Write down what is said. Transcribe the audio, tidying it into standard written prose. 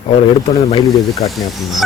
அவர் எடுத்தோடனே மைலேஜ் எது காட்டினேன் அப்படின்னா,